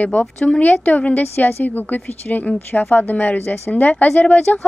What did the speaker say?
Mütəllibov Cümhuriyyət dövründə siyasi hüquqi fikrin inkişafı adlı məruzəsində Azərbaycan.